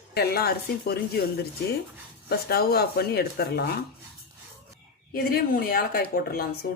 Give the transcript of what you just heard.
எல்லாம் அரிசியும் பொரிஞ்சு வந்துருச்சு. இப்போ ஸ்டவ் ஆஃப் பண்ணி எடுத்துடலாம். இதுலேயே 3 ஏலக்காய் போட்டுடலாம்.